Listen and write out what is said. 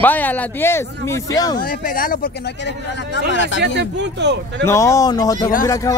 Vaya, a las 10, misión. No despegarlo porque no hay que despegar la cámara también. 7 puntos. No, nosotros vamos a ir acá.